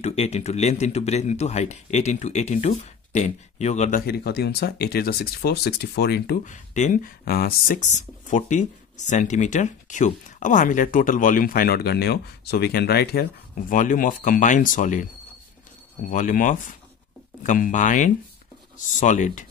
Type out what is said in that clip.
Into 8 into length into breadth into height, 8 into 8 into 10. यो गर्दाखेरि कति हुन्छ? 8 8 64, 64 into 10, 640 centimeter cube. अब हामीलाई total volume find out गर्ने हो। So we can write here volume of combined solid, volume of combined solid.